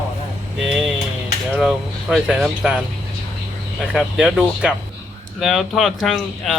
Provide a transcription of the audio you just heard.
นี่เดี๋ยวเราค่อยใส่น้ำตาล นะครับ เดี๋ยวดูกลับ แล้วทอดข้าง